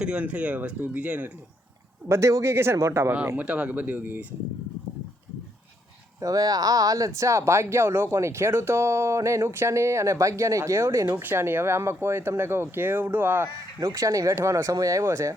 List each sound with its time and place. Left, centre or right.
0.0 s speech: centre
2.0 s speech: right
3.3 s speech: centre
6.1 s speech: right
11.2 s speech: right
13.6 s speech: right